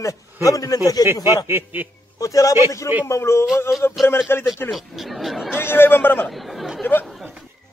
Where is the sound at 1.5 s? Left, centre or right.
Right.